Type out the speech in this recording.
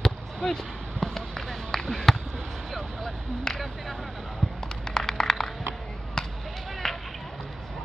Pojď.